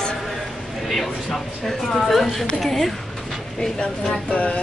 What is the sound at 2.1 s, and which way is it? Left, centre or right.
Speech, centre.